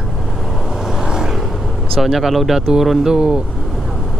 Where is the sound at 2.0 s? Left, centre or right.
Centre.